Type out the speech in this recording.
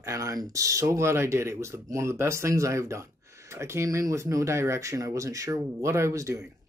And I'm so glad I did. It was one of the best things I have done. I came in with no direction. I wasn't sure what I was doing.